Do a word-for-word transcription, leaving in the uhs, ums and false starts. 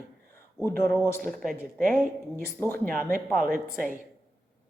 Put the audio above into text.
У дорослих та дітей неслухняний палець цей.